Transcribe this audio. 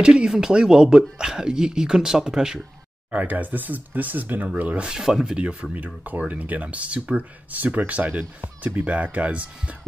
I didn't even play well, but he couldn't stop the pressure. All right, guys, this has been a really, really fun video for me to record. And again, I'm super, super excited to be back, guys.